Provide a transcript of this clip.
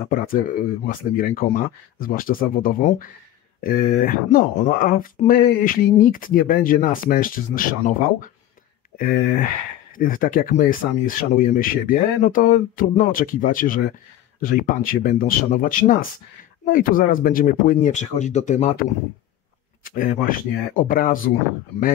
Pracę własnymi rękoma, zwłaszcza zawodową. No a my, jeśli nikt nie będzie nas, mężczyzn, szanował, tak jak my sami szanujemy siebie, no to trudno oczekiwać, że i pancie będą szanować nas. No i tu zaraz będziemy płynnie przechodzić do tematu właśnie obrazu.